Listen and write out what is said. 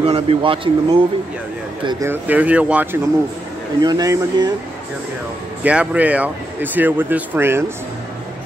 Going to be watching the movie? Yeah. Okay, they're here watching a movie. And your name again? Gabriel. Gabriel is here with his friends.